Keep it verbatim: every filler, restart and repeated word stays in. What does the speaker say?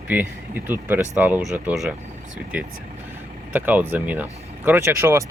І тут перестало вже теж світитися. Така от заміна. Коротше, якщо у вас